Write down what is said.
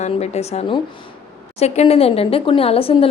నానబెట్టేసాను. Second ఏంటంటే కొన్ని అలసందలు.